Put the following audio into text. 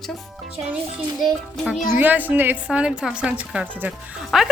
Şimdi Bak Rüya şimdi efsane bir tavşan çıkartacak.